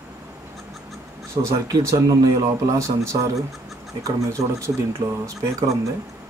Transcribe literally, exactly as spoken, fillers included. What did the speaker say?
So circuits అన్నీ ఉన్నాయి లోపల, సెన్సార్ ఇక్కడ మీరు చూడొచ్చు, దీంట్లో స్పీకర్ ఉంది.